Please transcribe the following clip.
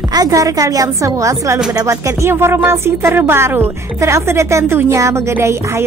agar kalian semua selalu mendapatkan informasi terbaru, terupdate tentunya mengenai Ayu.